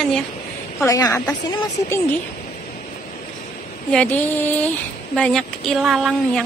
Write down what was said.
Ya. Kalau yang atas ini masih tinggi. Jadi banyak ilalang yang